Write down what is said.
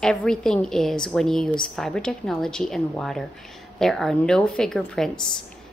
Everything is when you use fiber technology and water. There are no fingerprints.